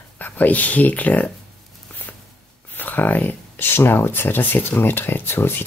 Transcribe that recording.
Aber ich häkle frei Schnauze. Das ist jetzt umgedreht. So sieht.